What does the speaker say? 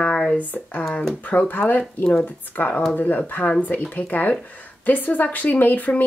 NARS Pro Palette, you know, that's got all the little pans that you pick out. This was actually made for me.